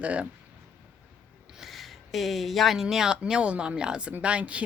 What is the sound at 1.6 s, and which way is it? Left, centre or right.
Speech, centre.